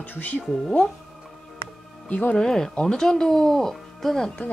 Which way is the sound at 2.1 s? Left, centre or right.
Left.